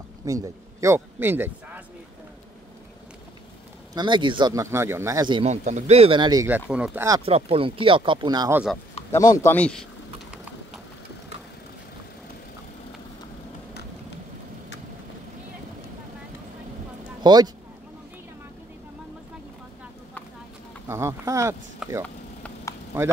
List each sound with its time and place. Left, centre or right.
0.2 s speech: centre
3.9 s speech: centre
7.2 s speech: right; by 8.7 s centre
9.1 s speech: centre
17.2 s speech: centre
20.9 s speech: centre
21.8 s speech: centre